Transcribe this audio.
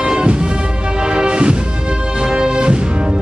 (no speech)